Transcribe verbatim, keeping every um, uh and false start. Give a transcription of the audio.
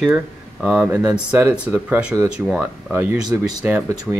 Here, um, and then set it to the pressure that you want. Uh, usually we stamp between